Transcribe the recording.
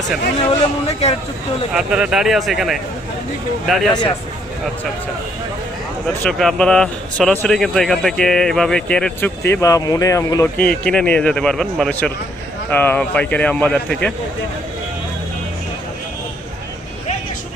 মনে হলে মনে, ক্যারেট চুক্তি হলে। আপনারা দাঁড়িয়ে আছে এখানে, দাঁড়িয়ে আছে। আচ্ছা আচ্ছা। দর্শক, আপনারা সরাসরি কিন্তু এখান থেকে এভাবে ক্যারেট চুক্তি বা মুনে আমগুলো কিনে নিয়ে যেতে পারবেন মানুষের পাইকারি আম বাজার থেকে।